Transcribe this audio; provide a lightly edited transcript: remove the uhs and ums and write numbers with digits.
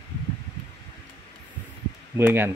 10.000.